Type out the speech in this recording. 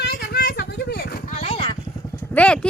เวที